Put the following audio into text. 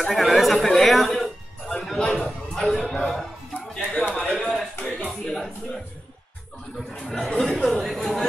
De ganar esa pelea.